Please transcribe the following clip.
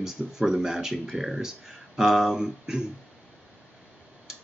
For the matching pairs.